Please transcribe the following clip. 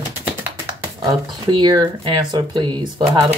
A clear answer, please, for how do